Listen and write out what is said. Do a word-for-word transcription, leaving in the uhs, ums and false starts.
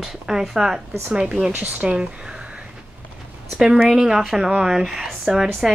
I thought this might be interesting. It's been raining off and on, so I decided